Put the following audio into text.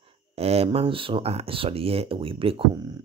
Manso a ɛsɔreɛ wɔ Berekum.